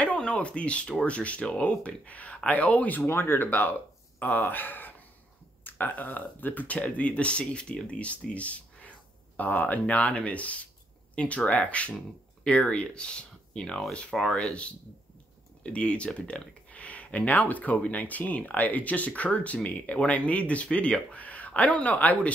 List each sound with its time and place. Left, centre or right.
0.0 s speech: left
3.0 s speech: left
3.4 s speech: left; by 13.8 s centre
14.1 s speech: centre
15.6 s speech: left